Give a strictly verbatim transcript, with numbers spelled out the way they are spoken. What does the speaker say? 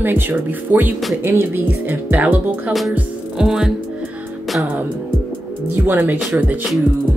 Make sure before you put any of these infallible colors on, um, you wanna make sure that you